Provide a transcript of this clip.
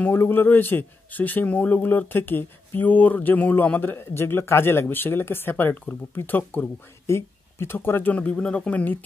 মৌলগুলো রয়েছে সেই মৌলগুলোর থেকে পিওর যে মৌল আমাদের যেগুলো কাজে লাগবে সেগুলোকে সেপারেট করব, পৃথক করব। এই পৃথক করার জন্য বিভিন্ন রকমের নীতি।